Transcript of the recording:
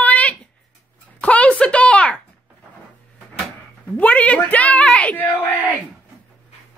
On it? Close the door! What are you doing?